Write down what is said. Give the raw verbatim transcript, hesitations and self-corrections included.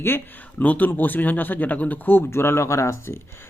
নতুন পশ্চিমী ঝঞ্ঝা আসছে, যেটা কিন্তু খুব জোরালো আকারে আসছে।